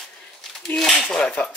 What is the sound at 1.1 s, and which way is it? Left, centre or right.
Speech, centre.